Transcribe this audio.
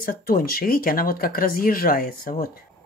Тоньше, видите, она вот как разъезжается, вот.